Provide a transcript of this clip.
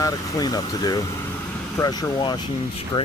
Lot of cleanup to do. Pressure washing, scraping.